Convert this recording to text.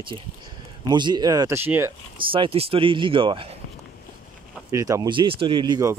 Музей, точнее, сайт истории Лигова. Или там музей истории Лигова.